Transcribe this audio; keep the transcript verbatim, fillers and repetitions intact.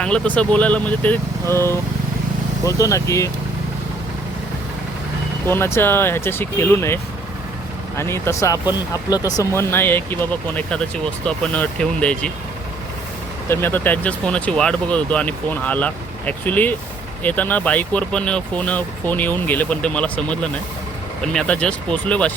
चांगलं तसं बोलायला म्हणजे ते अं, बोलतो ना की कोणाच्या ह्याच्याशी खेळू नये आणि तसं आपण आपलं तसं मन नाही आहे की बाबा कोण एखाद्याची वस्तू आपण अ, ठेवून द्यायची. तर मी आता त्यांच्याच फोनाची वाट बघत होतो आणि फोन आला. ॲक्च्युली येताना बाईकवर पण फोन फोन येऊन गेले, पण ते मला समजलं नाही. पण मी आता जस्ट पोचलो. वाशी.